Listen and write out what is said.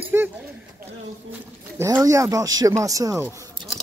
Hell yeah, about shit myself.